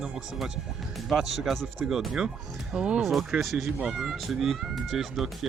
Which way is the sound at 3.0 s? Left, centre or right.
Centre.